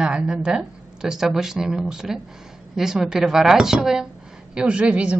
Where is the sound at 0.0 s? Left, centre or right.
Centre.